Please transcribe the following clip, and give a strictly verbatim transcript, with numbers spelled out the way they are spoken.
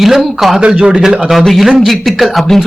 இளம் காதல் ஜோடிகள், அதாவது இளஞ்சீட்டுக்கள் அப்படின்னு.